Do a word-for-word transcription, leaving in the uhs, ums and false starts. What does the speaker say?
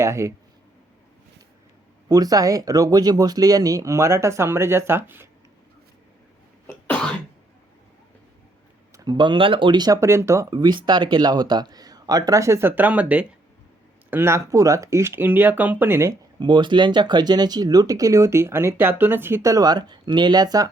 आहे. पुढचा आहे, रघुजी भोसले यांनी मराठा साम्राज्याचा बंगाल ओडिशापर्यंत विस्तार केला होता. अठराशे सतरामध्ये नागपुरात ईस्ट इंडिया कंपनीने भोसल्यांच्या खजिन्याची लूट केली होती आणि त्यातूनच ही तलवार नेल्याचा.